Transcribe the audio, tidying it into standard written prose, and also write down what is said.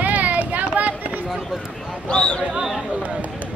Y'all about to.